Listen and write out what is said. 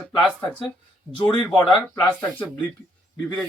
Plus থাকছে জরির border, plus থাকছে বিপিতে।